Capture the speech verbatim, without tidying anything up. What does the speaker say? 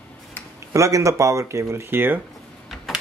Plug in the power cable here.